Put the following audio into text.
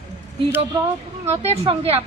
দৃঢ়ব্রতের সঙ্গে।